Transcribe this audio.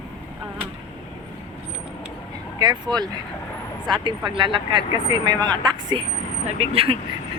Careful sa ating paglalakad kasi may mga taxi na biglang.